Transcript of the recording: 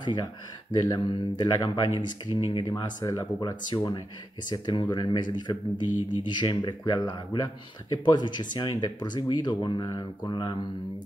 Della campagna di screening di massa della popolazione che si è tenuto nel mese di dicembre qui all'Aquila, e poi successivamente è proseguito con la